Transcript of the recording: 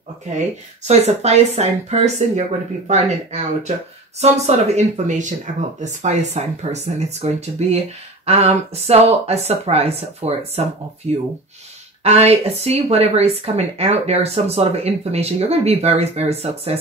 Okay, so it's a fire sign person. You're going to be finding out some sort of information about this fire sign person. It's going to be so a surprise for some of you. I see whatever is coming out, there is some sort of information. You're going to be very, very successful.